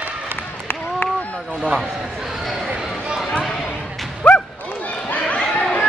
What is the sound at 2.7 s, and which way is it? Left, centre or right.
Run, centre.